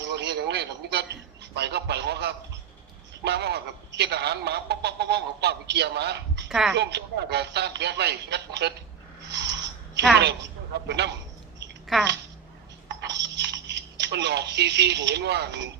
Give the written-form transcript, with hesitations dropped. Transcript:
บ่ได้เฮ็ดหยังเลยดอก มีแต่ไปก็ไป หัวก็มาฮอดก็เฮ็ดอาหารหมา ป๊อกป๊อกป๊อกป๊อก ป๊อกไปเกลี่ยหมา ค่ะ โยมโทรมาก็ชาร์จแบตไว้ แบตเบิด ค่ะ บ่ได้ครับ ไปนำ ค่ะ มันออก 44 นี่เห็นว่า